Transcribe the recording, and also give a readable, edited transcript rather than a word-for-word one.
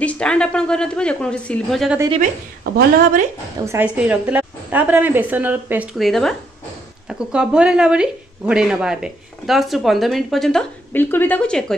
Stand ଆପଣଙ୍କର ନଥିବ, ଯେକୌଣସି ସିଲଭର ଜାଗା ଦେଇଦେବେ ଆଉ ଭଲ ଭାବରେ ତାକୁ ସାଇଜ୍ କରି ରଖିଦେଲା। ତାପରେ ଆମେ ବେସନର ପେଷ୍ଟକୁ ଦେଇଦେବା। ତାକୁ କଭର ହେଲା ଭଳି ଘୋଡ଼େଇ ନେବା। ଏବେ 10ରୁ 15 ମିନିଟ୍ ପର୍ଯ୍ୟନ୍ତ ବିଲକୁଲ ବି ତାକୁ ଚେକ୍।